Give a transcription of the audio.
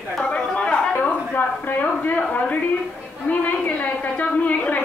प्रयोग जे ऑलरेडी मी नाही केलाय त्याच्यावर मी एक.